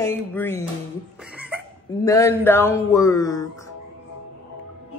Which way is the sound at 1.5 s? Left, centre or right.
Centre.